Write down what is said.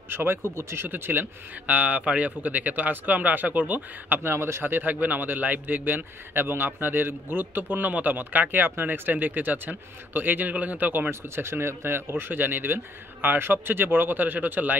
সবাই খুব উচ্ছ্বসিত ছিলেন ফারিয়া আপুকে দেখে। তো আজকেও আমরা আশা করব আপনারা আমাদের সাথে থাকবেন, আমাদের লাইভ দেখবেন এবং আপনাদের গুরুত্বপূর্ণ মতামত, কাকে আপনারা নেক্সট টাইম দেখতে চাচ্ছেন, তো এই জিনিসগুলো কিন্তু কমেন্টস সেকশনে আপনারা অবশ্যই জানিয়ে দেবেন। আর সবচেয়ে যে বড় কথাটা সেটা হচ্ছে লাইভ।